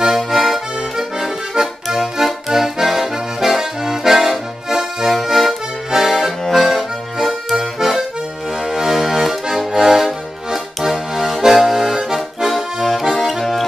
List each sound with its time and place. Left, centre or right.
0.0 s accordion: centre
8.6 s music: centre
8.9 s accordion: centre
13.2 s music: centre